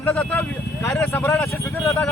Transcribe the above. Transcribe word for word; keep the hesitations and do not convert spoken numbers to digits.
जातं. कार्यसम्राट असे सुधीर दादा.